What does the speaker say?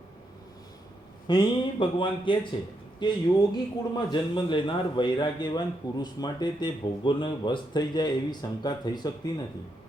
અહીં ભગવાન કહે છે કે યોગી કુળમાં જન્મ લેનાર વૈરાગ્યવાન પુરુષ માટે તે ભોગોનો વશ થઈ જાય એવી શંકા થઈ શકતી નથી.